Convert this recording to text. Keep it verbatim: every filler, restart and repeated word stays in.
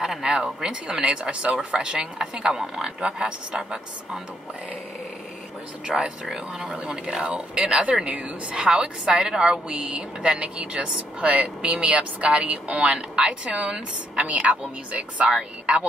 I don't know. Green tea lemonades are so refreshing. I think I want one. Do I pass the Starbucks on the way? Where's the drive-thru? I don't really want to get out. In other news, how excited are we that Nicki just put Beam Me Up Scotty on iTunes? I mean Apple Music, sorry. Apple